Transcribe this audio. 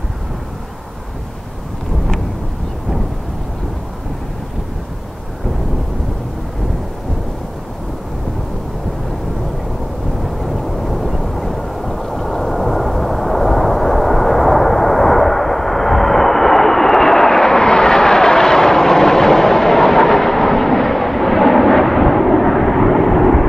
(no speech)